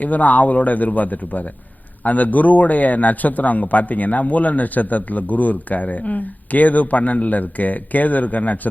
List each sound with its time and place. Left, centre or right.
0.0 s a man's voice: left